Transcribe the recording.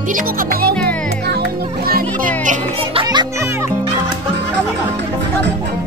Dili ko kabaw. Winner. Winner.